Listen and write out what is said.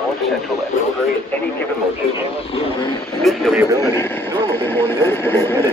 North central and will vary at any given location. This variability, normally more noticeable.